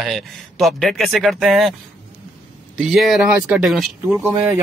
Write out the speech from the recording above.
है। तो अपडेट कैसे करते हैं, तो ये रहा इसका डायग्नोस्टिक टूल को मैं।